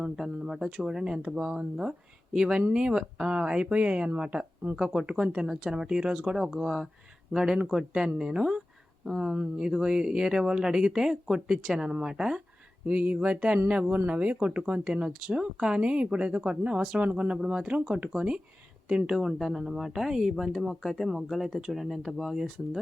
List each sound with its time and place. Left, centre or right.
0.0 s speech: centre
12.8 s speech: right; by 22.8 s centre